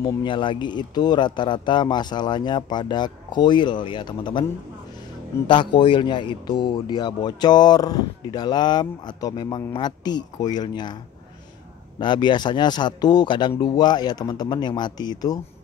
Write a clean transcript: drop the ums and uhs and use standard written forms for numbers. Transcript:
Umumnya lagi itu rata-rata masalahnya pada koil ya teman-teman. Entah koilnya itu dia bocor di dalam atau memang mati koilnya. Nah biasanya satu kadang dua ya teman-teman yang mati itu.